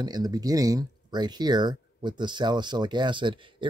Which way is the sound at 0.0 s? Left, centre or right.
Centre.